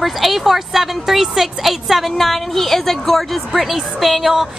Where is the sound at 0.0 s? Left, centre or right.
Centre.